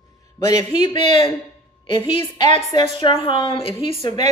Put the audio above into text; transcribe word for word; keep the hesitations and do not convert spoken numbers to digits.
But if he been, if he's accessed your home, if he's surveilled